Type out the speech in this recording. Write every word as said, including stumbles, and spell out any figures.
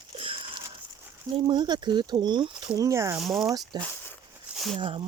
ในมือก็ถือถุงถุงหญ้ามอสจ้ะ หญ้า